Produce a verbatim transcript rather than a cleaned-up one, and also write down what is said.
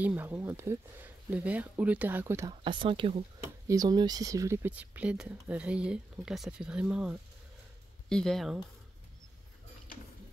Marron un peu, le vert ou le terracotta à cinq euros. Et ils ont mis aussi ces jolis petits plaids rayés. Donc là, ça fait vraiment euh, hiver, hein.